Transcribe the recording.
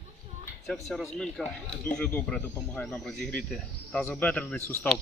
Ця вся розминка дуже добре допомагає нам розігріти тазобедрений сустав.